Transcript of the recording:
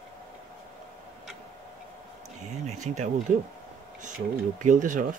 And I think that will do. So we'll peel this off.